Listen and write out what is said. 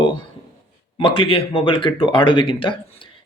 ಮಕ್ಕಳಿಗೆ ಮೊಬೈಲ್ ಕೊಟ್ಟು ಆಡೋದಕ್ಕಿಂತ.